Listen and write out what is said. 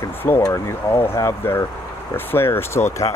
floor, and they all have their flares still attached.